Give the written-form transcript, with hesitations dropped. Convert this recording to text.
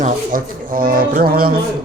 А прийом громадян.